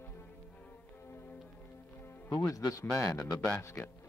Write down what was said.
Who is this man in the basket?